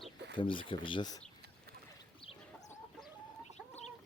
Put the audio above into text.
Temizlik yapacağız.